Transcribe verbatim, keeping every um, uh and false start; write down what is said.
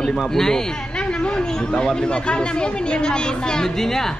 lima puluh. Ditawar lima puluh. Medina.